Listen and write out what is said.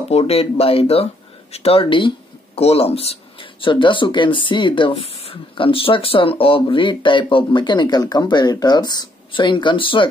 Supported by the sturdy columns. So just you can see the construction of Reed type of mechanical comparators. So in construction